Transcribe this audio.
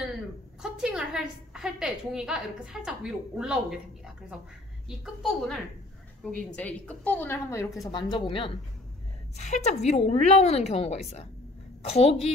커팅을 할 때 종이가 이렇게 살짝 위로 올라오게 됩니다. 그래서 이 끝부분을 여기 이제 이 끝부분을 한번 이렇게 해서 만져보면 살짝 위로 올라오는 경우가 있어요. 거기.